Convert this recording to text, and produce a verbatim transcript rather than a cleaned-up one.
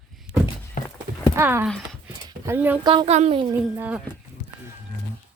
아, 안녕 깜깜입니다.